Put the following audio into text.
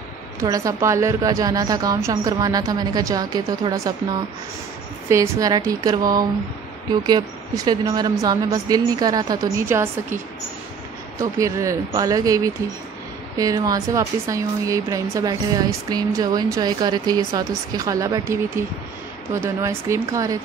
थोड़ा सा पार्लर का जाना था, काम शाम करवाना था। मैंने कहा जाके तो थोड़ा सा अपना फेस वगैरह ठीक करवाऊँ, क्योंकि पिछले दिनों में रमज़ान में बस दिल नहीं कर रहा था तो नहीं जा सकी, तो फिर पार्लर गई हुई थी। फिर वहाँ से वापस आई हूँ। ये इब्राहिम साहब बैठे हुए आइसक्रीम जो है वो इंजॉय कर रहे थे, ये साथ उसकी खाला बैठी हुई थी, तो वो दोनों आइसक्रीम खा रहे थे।